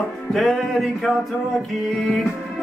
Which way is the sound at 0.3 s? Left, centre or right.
Centre.